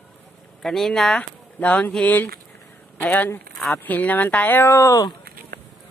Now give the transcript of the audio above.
Kanina, downhill. Ngayon, uphill naman tayo.